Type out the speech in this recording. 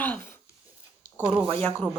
Корова як робить?